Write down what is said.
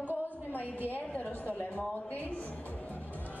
Κόσμημα ιδιαίτερο στο λαιμό της.